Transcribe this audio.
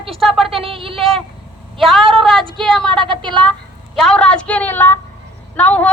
ಇಷ್ಟಪಡ್ತೀನಿ. ಇಲ್ಲಿ ಯಾರು ರಾಜಕೀಯ ಮಾಡಕತ್ತಿಲ್ಲ, ಯಾವ ರಾಜಕೀಯನೂ ಇಲ್ಲ. ನಾವು.